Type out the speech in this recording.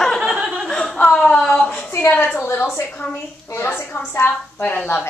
Oh, see, now that's a little sitcom-y, a little sitcom style, but I love it.